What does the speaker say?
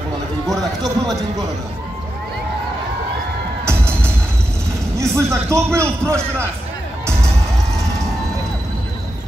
Была на День города. Кто был на День города? Не слышно, кто был в прошлый раз?